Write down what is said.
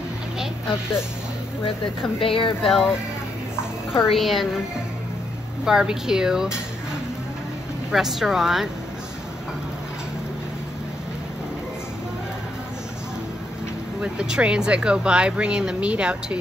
Okay. We're at the conveyor belt Korean barbecue restaurant. With the trains that go by bringing the meat out to